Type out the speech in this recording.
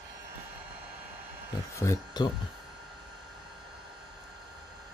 Perfetto.